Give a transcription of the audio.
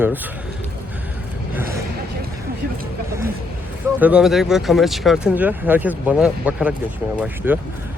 Tabii ben direkt böyle kamera çıkartınca herkes bana bakarak geçmeye başlıyor.